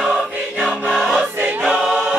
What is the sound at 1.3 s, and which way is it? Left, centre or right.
Choir, right.